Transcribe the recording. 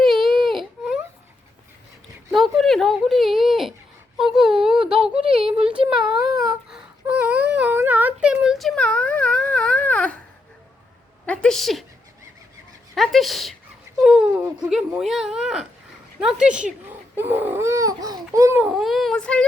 응? 너구리, 너구리. 어구, 너구리 물지 마. 나한테 물지 마. 라떼씨, 라떼씨. 오, 그게 뭐야? 라떼씨, 어머, 어머, 살려.